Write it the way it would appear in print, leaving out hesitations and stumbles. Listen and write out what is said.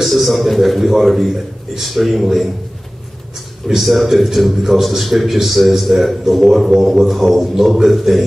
This is something that we ought to be extremely receptive to, because the scripture says that the Lord won't withhold no good thing.